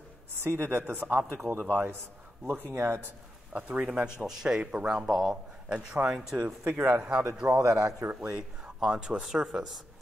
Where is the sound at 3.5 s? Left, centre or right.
Right.